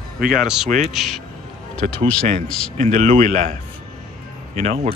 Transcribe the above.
We got to switch to 2 cents in the Louis life. You know, we're